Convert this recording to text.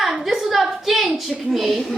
Іди сюди, птенчик мій.